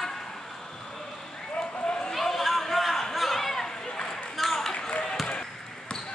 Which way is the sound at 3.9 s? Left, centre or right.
Left.